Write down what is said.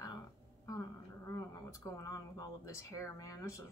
I don't know what's going on with all of this hair, man. This is